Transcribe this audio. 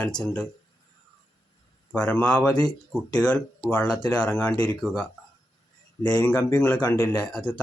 Chance ഉണ്ട്. പരമാവധി കുട്ടികൾ വെള്ളത്തിൽ ഇറങ്ങാണ്ടിരിക്കുക. ലൈൻ കമ്പി നിങ്ങൾ കണ്ടില്ലേ, അത്.